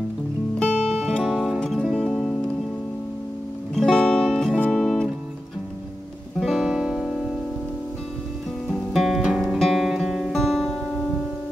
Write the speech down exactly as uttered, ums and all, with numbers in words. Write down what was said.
(no speech)